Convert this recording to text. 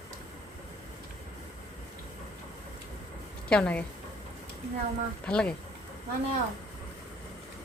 কেমন লাগে? নাও মা। ভালো লাগে? মা নাও।